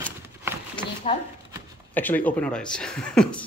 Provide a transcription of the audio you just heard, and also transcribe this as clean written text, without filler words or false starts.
You need help? Actually, open your eyes.